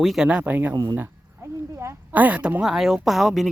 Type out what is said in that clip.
Uwi ka na, pahinga ka muna. Ay, hindi ah. Ay, ata mo nga, ayaw pa. Oh.